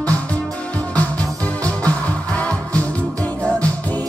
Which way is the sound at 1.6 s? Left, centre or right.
Centre.